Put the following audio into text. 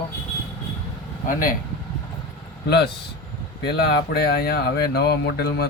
અને પ્લસ પહેલાં આપણે અહીંયા હવે નવા મોડેલમાં.